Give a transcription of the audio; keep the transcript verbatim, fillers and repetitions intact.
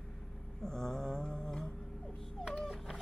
Uh...